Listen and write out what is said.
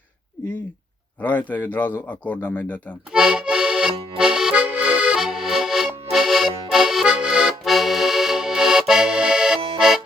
І граєте відразу акордами йдете.